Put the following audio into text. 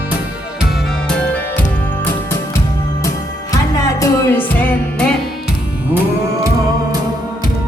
하나 둘 셋 넷.